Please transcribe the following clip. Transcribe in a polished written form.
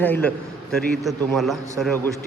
राहिलं तरी इथं तुम्हाला सर्व गोष्टी.